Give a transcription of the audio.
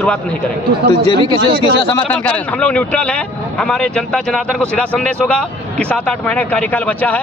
शुरुआत नहीं करेंगे। तो जेबीकेएसएस किसका समर्थन करें? हम लोग न्यूट्रल हैं। हमारे जनता जनार्दन को सीधा संदेश होगा कि 7-8 महीने का कार्यकाल बचा है।